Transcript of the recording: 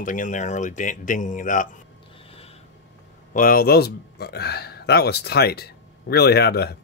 Something in there and really dinging it up. Well, that was tight. Really had to